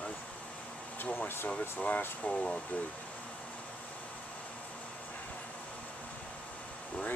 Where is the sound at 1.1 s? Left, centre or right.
Left.